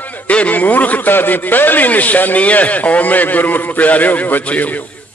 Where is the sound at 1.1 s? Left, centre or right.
Left.